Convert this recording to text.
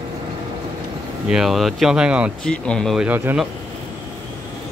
有了江山港基隆的微笑圈了。